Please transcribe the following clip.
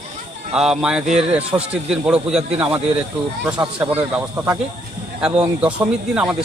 মায়েদের ষষ্ঠীর দিন, বড় পূজার দিন আমাদের একটু প্রসাদ সেবনের ব্যবস্থা থাকে এবং দশমীর দিন আমাদের।